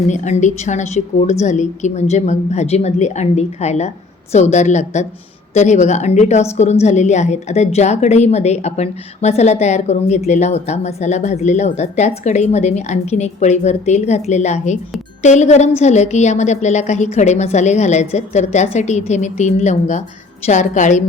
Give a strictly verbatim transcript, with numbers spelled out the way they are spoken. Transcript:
अंडी छान अशी कोट झाली की म्हणजे मग भाजीमधली अंडी खायला चवदार लागतात. तर हे बघा, अंडी टॉस करून झालेली आहेत. आता ज्या कढईमध्ये आपण मसाला तयार करून घेतलेला होता, मसाला भाजलेला होता, त्याच कढईमध्ये मी आणखीन एक पळीभर तेल घातलेलं आहे. तेल गरम झालं की यामध्ये आपल्याला काही खडे मसाले घालायचे आहेत. तर त्यासाठी इथे मी तीन लवंगा, चार काळी.